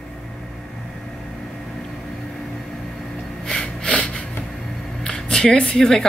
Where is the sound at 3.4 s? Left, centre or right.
Centre.